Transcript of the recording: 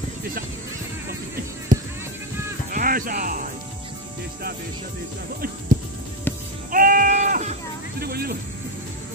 でした。よいしょ。でしたでしたでした。ああ、出てこい出てこい。